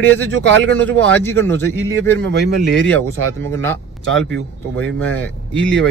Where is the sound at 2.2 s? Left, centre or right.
Right.